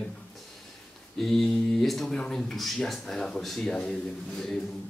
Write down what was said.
Y este hombre era un entusiasta de la poesía.